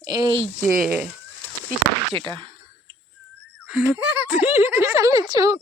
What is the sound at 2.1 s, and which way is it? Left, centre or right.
Speech, centre.